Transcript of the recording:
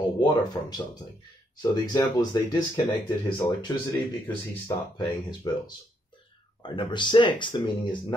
Water from something. So the example is they disconnected his electricity because he stopped paying his bills. All right, number 6, the meaning is